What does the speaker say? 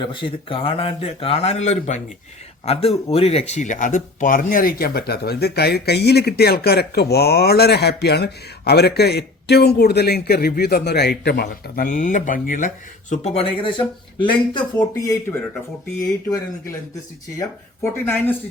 പക്ഷേ ഇത് കാണാനുള്ള ഒരു ഭംഗി അത് ഒരു രക്ഷയില്ല, അത് പറഞ്ഞറിയിക്കാൻ പറ്റാത്ത. ഇത് കയ്യിൽ കിട്ടിയ ആൾക്കാരൊക്കെ വളരെ ഹാപ്പിയാണ്. അവരൊക്കെ ഏറ്റവും കൂടുതൽ എനിക്ക് റിവ്യൂ തന്ന ഒരു ഐറ്റമാണ് കേട്ടോ. നല്ല ഭംഗിയുള്ള സൂപ്പറാണ്. ഏകദേശം ലെങ്ത് 48 വരെ കേട്ടോ. 48 വരെ നിങ്ങൾക്ക് ലെങ്ത് സ്റ്റിച്ച് ചെയ്യാം. 49 സ്റ്റിച്ച്.